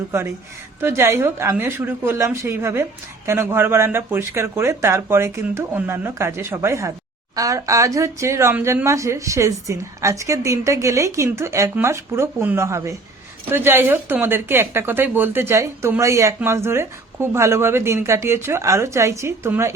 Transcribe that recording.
করে। তো যাই হোক, আমিও শুরু করলাম সেইভাবে, কেন ঘর বারান্দা পরিষ্কার করে তারপরে কিন্তু অন্যান্য কাজে সবাই হাত। আর আজ হচ্ছে রমজান মাসের শেষ দিন। আজকের দিনটা গেলেই কিন্তু এক মাস পুরো পূর্ণ হবে। তো যাই হোক, তোমাদেরকে একটা কথাই বলতে চাই, তোমরা এই এক মাস ধরে খুব ভালোভাবে দিন কাটিয়েছো, আরও চাইছি তোমরা।